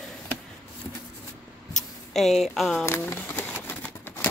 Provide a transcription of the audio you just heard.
A